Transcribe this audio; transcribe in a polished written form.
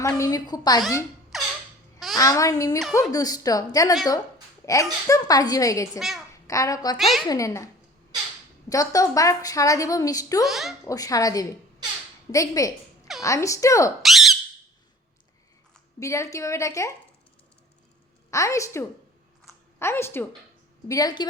আমার মিমি খুব পাজি, আমার মিমি খুব দুষ্ট, জানো তো, একদম পাজি হয়ে গেছে, কারো কথাই শোনে না। যতবার সাড়া দেব মিষ্টু, ও সাড়া দেবে, দেখবে। মিষ্টু, বিড়াল কীভাবে ডাকে? মিষ্টু, মিষ্টু, বিড়াল কীভাবে।